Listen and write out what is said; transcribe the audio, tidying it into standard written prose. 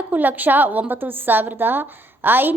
4,09,500.